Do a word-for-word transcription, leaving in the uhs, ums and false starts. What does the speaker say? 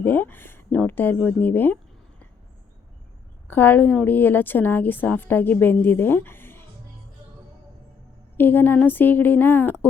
ನೋಡ್ತಾ ಇರ್ಬೋದು ನೀವೇ. ಕಾಳು ನೋಡಿ ಎಲ್ಲ ಚೆನ್ನಾಗಿ ಸಾಫ್ಟಾಗಿ ಬೆಂದಿದೆ. ಈಗ ನಾನು ಸೀಗಡಿನ.